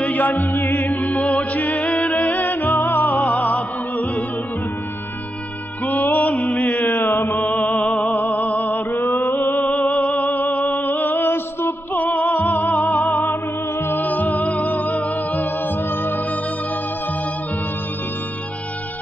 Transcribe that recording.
Chiagnimmo 'o cielo 'e Napule, comm'è amaro stu ppane.